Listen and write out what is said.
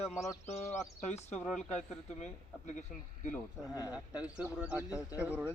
मला वाटतं 28 फेब्रुवारी काहीतरी तुम्ही ॲप्लिकेशन दिलं होतं. 28 फेब्रुवारी. 28 फेब्रुवारी.